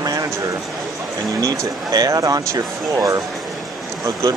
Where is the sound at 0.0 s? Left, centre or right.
Right.